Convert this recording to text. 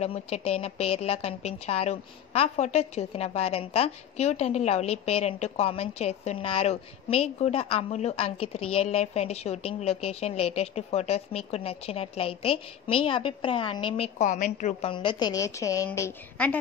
ముచ్చటైన పేర్లా కనిపించారు. ఆ ఫొటోస్ చూసిన వారంతా cute and lovely పేరు అంటూ కామెంట్ చేస్తున్నారు. మీకు కూడా Ammulu Ankit real life and shooting location latest photos మీకు నచ్చినట్లయితే మీ అభిప్రాయాన్ని మీ కామెంట్ రూపంలో తెలియచేయండి. అండ్.